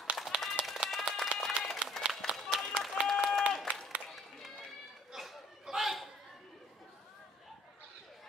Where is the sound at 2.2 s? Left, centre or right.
Centre.